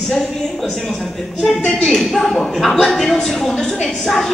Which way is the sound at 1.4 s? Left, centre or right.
Centre.